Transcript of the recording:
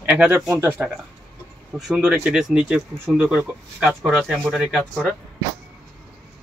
1050 টাকা। খুব সুন্দর একটি ড্রেস, নিচে খুব সুন্দর করে কাজ করা আছে, এমব্রয়ডারি কাজ করা।